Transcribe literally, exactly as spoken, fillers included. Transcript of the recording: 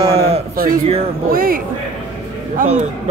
Uh, for a year, wait. Um,